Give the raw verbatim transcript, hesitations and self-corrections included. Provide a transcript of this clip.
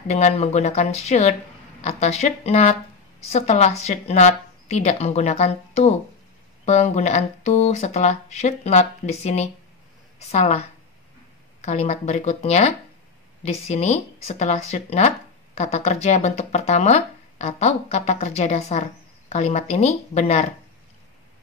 Dengan menggunakan should atau should not setelah should not tidak menggunakan to. Penggunaan to setelah should not di sini salah. Kalimat berikutnya di sini setelah should not kata kerja bentuk pertama atau kata kerja dasar. Kalimat ini benar.